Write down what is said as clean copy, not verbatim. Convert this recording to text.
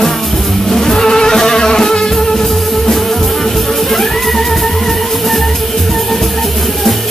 (no speech)